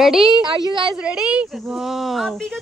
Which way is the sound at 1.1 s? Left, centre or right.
Centre.